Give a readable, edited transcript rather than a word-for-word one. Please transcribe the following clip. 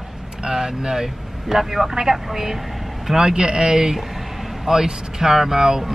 No. Lovely. What can I get for you? Can I get a iced caramel